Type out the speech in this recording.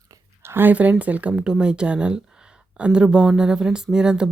Hi friends, welcome to my channel. అందరూ బాగున్నారా friends? మీరంతా?